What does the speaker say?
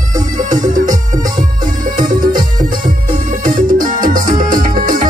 (no speech)